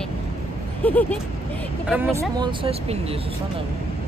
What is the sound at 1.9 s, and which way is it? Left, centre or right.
Speech, centre.